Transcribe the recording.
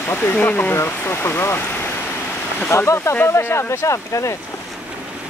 הנה. תעבור, תעבור לשם, לשם, תיכנס.